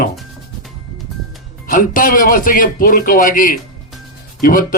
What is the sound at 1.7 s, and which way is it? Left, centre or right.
A man's voice, left.